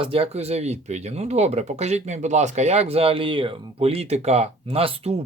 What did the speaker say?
Дякую за відповіді. Ну добре, покажіть мені, будь ласка, як взагалі політика наступних.